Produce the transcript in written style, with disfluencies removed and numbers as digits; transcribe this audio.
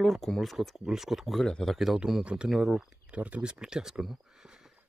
Oricum, îl scot cu găleata. Dacă îi dau drumul în fântână, ar trebui să plutească, nu?